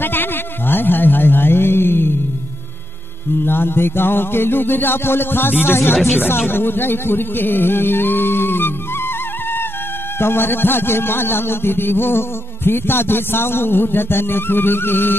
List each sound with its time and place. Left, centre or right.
0.0 s a sound: left
3.4 s a man's voice: left
10.1 s a man's voice: left